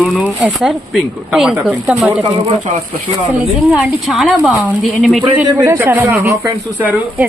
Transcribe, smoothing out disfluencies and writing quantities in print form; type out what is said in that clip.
Yes sir. Pink, tomato pink. Tomato pink. చాలా special గా ఉంటుంది. నిజంగా అండి, చాలా బాగుంది. అండ్ మెటీరియల్ కూడా చాలా heavy. Half hand చూసారు.